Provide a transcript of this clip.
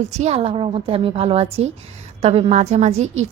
বলছি, আল্লাহর রহমতে আমি ভালো আছি। তবে মাঝে মাঝে।